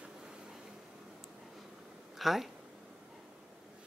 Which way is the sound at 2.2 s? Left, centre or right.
Centre.